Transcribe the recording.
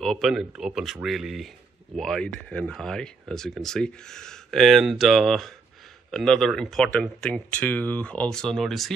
Open. It opens really wide and high, as you can see. And another important thing to also notice